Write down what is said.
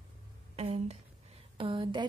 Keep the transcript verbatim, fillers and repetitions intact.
And uh, that.